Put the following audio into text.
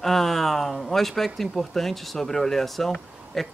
Um aspecto importante sobre a oleação é